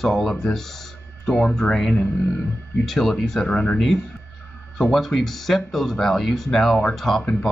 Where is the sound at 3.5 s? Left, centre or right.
Centre.